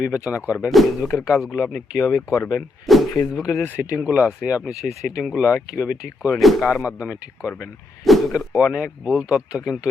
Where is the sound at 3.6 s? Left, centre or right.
Left.